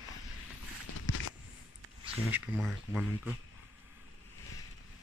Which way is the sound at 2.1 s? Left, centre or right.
Centre.